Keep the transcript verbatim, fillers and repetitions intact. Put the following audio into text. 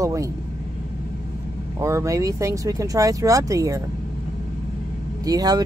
Halloween. Or maybe things we can try throughout the year. Do you have a